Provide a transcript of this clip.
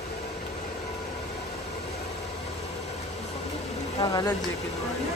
ད་ང་ལ་མཇལ་གྱི་འདུག